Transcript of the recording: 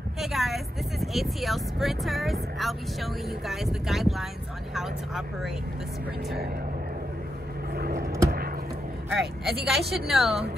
Hey guys, this is ATL Sprinters. I'll be showing you guys the guidelines on how to operate the Sprinter. All right, as you guys should know,